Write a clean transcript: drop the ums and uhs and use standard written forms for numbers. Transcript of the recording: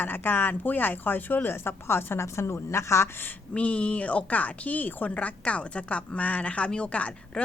านการณ์ผู้ใหญ่คอยช่วยเหลือ support สนับสนุนนะคะ มีโอกาสที่คนรักเก่าจะกลับมานะคะ มีโอกาสเริ่ม